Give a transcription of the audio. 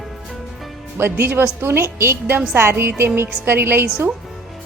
બધી જ વસ્તુને એકદમ સારી રીતે મિક્સ કરી લઈશું.